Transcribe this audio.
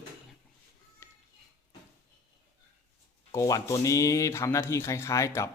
โกวัตตัวนี้ทำหน้าที่คล้ายๆกับ